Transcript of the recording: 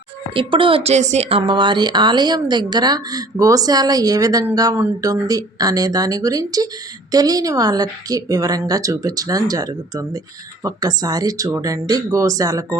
ఇప్పుడు వచ్చేసి అమ్మవారి ఆలయం దగ్గర గోశాల ఏ విధంగా ఉంటుంది అనే దాని గురించి తెలియని వాళ్ళకి వివరంగా చూపించడం జరుగుతుంది. ఒక్కసారి చూడండి గోశాల.